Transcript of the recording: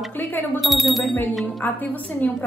Clica aí no botãozinho vermelhinho, ativa o sininho para